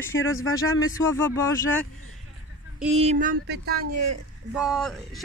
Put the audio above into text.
Właśnie rozważamy Słowo Boże i mam pytanie, bo